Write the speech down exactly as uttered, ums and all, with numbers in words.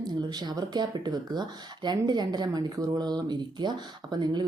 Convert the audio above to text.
നിങ്ങളൊരു shower cap ഇട്ട് വെക്കുക. രണ്ട് രണ്ടര മണിക്കൂറുകളോളം ഇരിക്കുക. അപ്പോൾ നിങ്ങൾ.